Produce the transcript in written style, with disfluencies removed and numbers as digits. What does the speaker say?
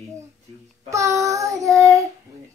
Spider.